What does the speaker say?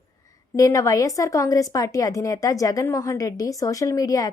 నిన్న వైఎస్ఆర్ కాంగ్రెస్ పార్టీ అధినేత Jaganmohan Reddy social media.